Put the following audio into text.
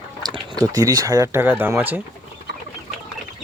তো 30,000 টাকা দাম আছে।